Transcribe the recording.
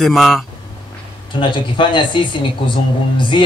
Sema Tunachokifanya sisi ni kuzungumzia.